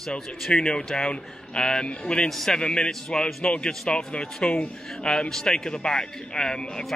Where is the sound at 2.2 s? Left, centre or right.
Centre; by 4.7 s left.